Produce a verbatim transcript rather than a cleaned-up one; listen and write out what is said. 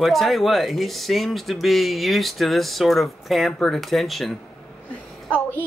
Well, I tell you what, he seems to be used to this sort of pampered attention. Oh, he.